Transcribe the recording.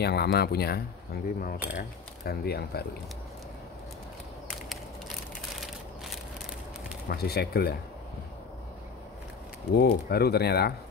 Yang lama punya, nanti mau saya ganti yang baru ini. Masih segel ya. Wow, baru ternyata.